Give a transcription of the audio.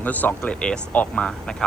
2.2 เกรด S ออกมานะครับ